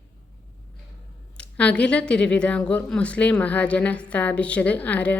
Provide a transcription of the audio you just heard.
അഖില തിരുവിതാംകൂർ മുസ്ലിം മഹാജന സ്ഥാപിച്ചത് ആരാണ്?